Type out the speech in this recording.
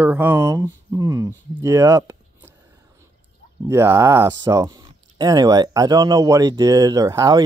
Home. Yep. Yeah, so anyway, I don't know what he did or how he